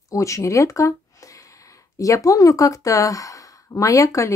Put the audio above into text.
Очень редко. Я помню, как-то моя коллега